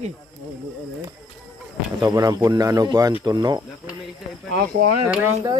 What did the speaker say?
Ato pa nang pun ano kuan tuno. Ako ano.